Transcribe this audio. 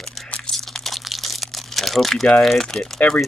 I hope you guys get everything.